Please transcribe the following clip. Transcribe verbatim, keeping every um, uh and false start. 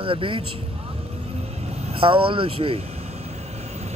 On the beach? How old is she?